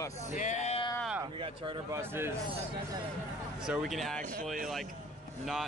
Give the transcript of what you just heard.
Yeah! And we got charter buses, so we can actually like not